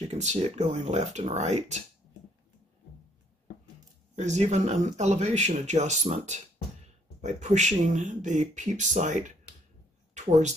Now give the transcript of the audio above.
You can see it going left and right. There's even an elevation adjustment by pushing the peep sight towards